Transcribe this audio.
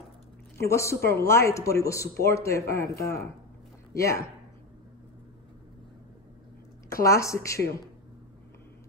It was super light, but it was supportive, and yeah. Classic shoe.